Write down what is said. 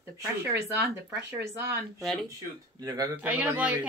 The pressure is on. The pressure is on. Ready? Shoot, shoot. Are you gonna blow your